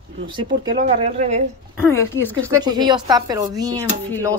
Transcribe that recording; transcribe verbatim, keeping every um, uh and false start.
No sé por qué lo agarré al revés. Es que, es que este cuchillo está pero bien filoso.